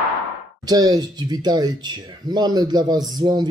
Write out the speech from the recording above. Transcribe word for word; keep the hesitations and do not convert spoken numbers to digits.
Cześć, witajcie. Mamy dla Was złą